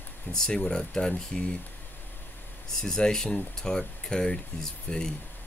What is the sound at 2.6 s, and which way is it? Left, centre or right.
Speech, centre.